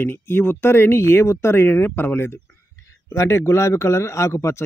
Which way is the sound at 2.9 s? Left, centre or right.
Left.